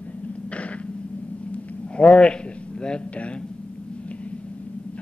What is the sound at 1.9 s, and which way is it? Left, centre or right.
A man's voice, left.